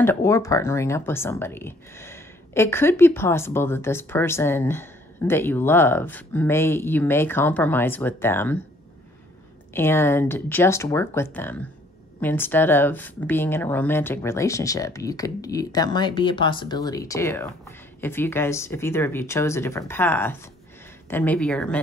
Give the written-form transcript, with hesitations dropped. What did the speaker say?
Or partnering up with somebody. It could be possible that this person that you love you may compromise with them and just work with them instead of being in a romantic relationship. That might be a possibility too. If either of you chose a different path, then maybe you're meant